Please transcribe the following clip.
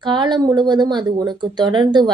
காலம் முழுவதும் அது உனக்கு தொடர்ந்து.